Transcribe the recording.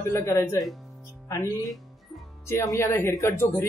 आपल्याला करायचं आहे. आणि जे आम्ही आता हेअरकट जो घरी.